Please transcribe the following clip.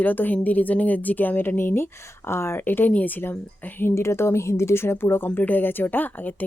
তো Hindi, reasoning, GK আমি এটা নিইনি, আর এটাই নিয়েছিলাম। হিন্দিটা তো আমি হিন্দি টিউশনে পুরো কমপ্লিট হয়ে গেছে ওটা আগের থেকে।